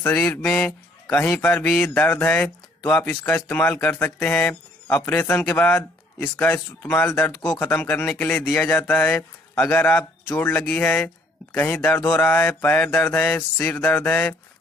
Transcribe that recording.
शरीर में कहीं पर भी दर्द है तो आप इसका इस्तेमाल कर सकते हैं। ऑपरेशन के बाद इसका इस्तेमाल दर्द को ख़त्म करने के लिए दिया जाता है। अगर आप चोट लगी है, कहीं दर्द हो रहा है, पैर दर्द है, सिर दर्द है।